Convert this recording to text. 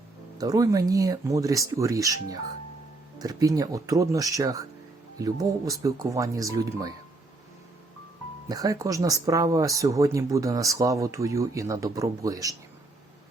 Даруй мені мудрість у рішеннях, терпіння у труднощах і любов у спілкуванні з людьми. Нехай кожна справа сьогодні буде на славу Твою і на добро ближнім.